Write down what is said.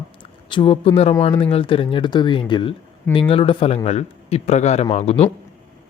ചുവപ്പ് നിറമാണ് നിങ്ങൾ തിരഞ്ഞെടുത്തത് എങ്കിൽ നിങ്ങളുടെ ഫലങ്ങൾ ഇപ്രകാരമാകുന്നു.